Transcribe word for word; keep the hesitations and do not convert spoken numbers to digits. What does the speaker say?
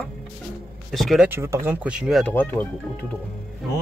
Est-ce que là, tu veux par exemple continuer à droite ou à gauche ou tout droit? Non.